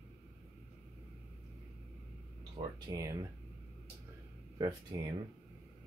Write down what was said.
14, 15.